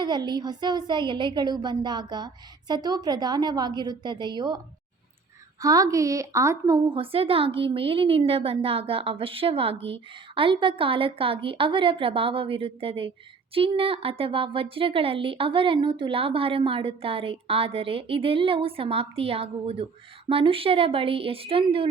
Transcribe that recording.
ವೃಕ್ಷದಲ್ಲಿ ಹೊಸ ಹೊಸ ಎಲೆಗಳು ಬಂದಾಗ ಸತೋಪ್ರಧಾನವಾಗಿರುತ್ತದೆಯೋ, ಹಾಗೆಯೇ ಆತ್ಮವು ಹೊಸದಾಗಿ ಮೇಲಿನಿಂದ ಬಂದಾಗ ಅವಶ್ಯವಾಗಿ ಅಲ್ಪ ಕಾಲಕ್ಕಾಗಿ ಅವರ ಪ್ರಭಾವವಿರುತ್ತದೆ. ಚಿನ್ನ ಅಥವಾ ವಜ್ರಗಳಲ್ಲಿ ಅವರನ್ನು ತುಲಾಭಾರ ಮಾಡುತ್ತಾರೆ. ಆದರೆ ಇದೆಲ್ಲವೂ ಸಮಾಪ್ತಿಯಾಗುವುದು. ಮನುಷ್ಯರ ಬಳಿ ಎಷ್ಟೊಂದು.